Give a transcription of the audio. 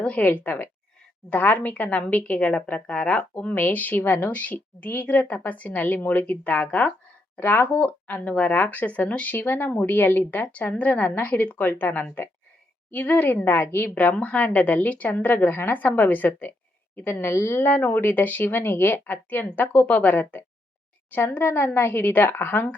ಹೇಳ್ತವೆ. ಧಾರ್ಮಿಕ ನಂಬಿಕೆಗಳ ಪ್ರಕಾರ ಒಮ್ಮೆ ಶಿವನು ದೀರ್ಘ ತಪಸ್ಸಿನಲ್ಲಿ ಮುಳುಗಿದ್ದಾಗ ರಾಹು ಅನ್ನುವ ರಾಕ್ಷಸನು ಶಿವನ ಮುಡಿಯಲ್ಲಿದ್ದ ಚಂದ್ರನನ್ನು ಹಿಡಿದುಕೊಳ್ತಾನಂತೆ. ಇದರಿಂದಾಗಿ ಬ್ರಹ್ಮಾಂಡದಲ್ಲಿ ಚಂದ್ರಗ್ರಹಣ ಸಂಭವಿಸುತ್ತೆ. ಇದನ್ನೆಲ್ಲ ನೋಡಿದ ಶಿವನಿಗೆ ಅತ್ಯಂತ ಕೋಪ ಬರುತ್ತೆ. ಚಂದ್ರನನ್ನು ಹಿಡಿದ.